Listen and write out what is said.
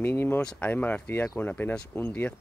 Mínimos a Emma García con apenas un 10.